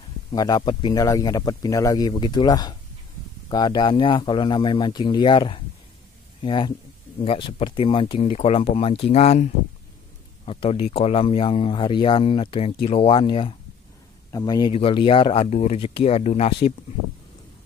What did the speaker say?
Nggak dapat pindah lagi, nggak dapat pindah lagi. Begitulah keadaannya kalau namanya mancing liar ya, nggak seperti mancing di kolam pemancingan atau di kolam yang harian atau yang kiloan ya. Namanya juga liar, adu rezeki, adu nasib.